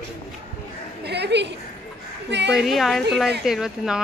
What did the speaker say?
ഉപരി 1974.